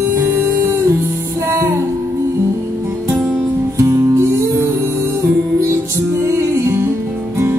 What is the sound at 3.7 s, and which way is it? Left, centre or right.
Music, right.